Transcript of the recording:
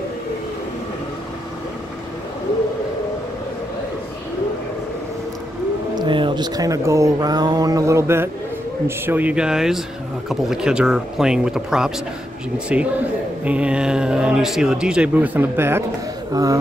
And I'll just kind of go around a little bit and show you guys. A couple of the kids are playing with the props, as you can see. And you see the DJ booth in the back.